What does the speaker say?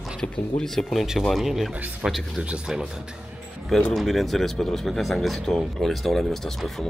Niște pungulițe, punem ceva în ele. Hai să facem câte ducem în străinătate. Pe drum, bineînțeles, pe drum spre casă am găsit un restaurant din ăsta super frumos.